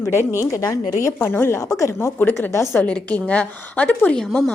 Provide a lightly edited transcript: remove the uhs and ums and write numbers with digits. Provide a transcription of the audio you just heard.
விட நீங்க தான் நிறைய பணம் லாபகரமாக கொடுக்கறதா சொல்லியிருக்கீங்க. அது புரியாம.